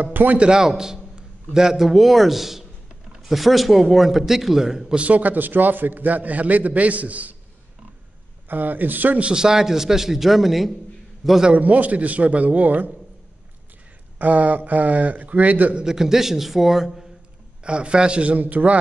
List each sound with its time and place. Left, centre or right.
0.0 s a man's voice: right
0.4 s a man's voice: centre
4.9 s a man's voice: right
8.5 s a man's voice: right
9.2 s a man's voice: centre
11.5 s a man's voice: right
14.1 s a man's voice: right
15.7 s a man's voice: centre
17.6 s a man's voice: right